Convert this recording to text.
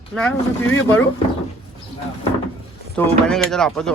ના, હું પીવી ભરું તો બને ગયા. ચાલો, આપણે તો.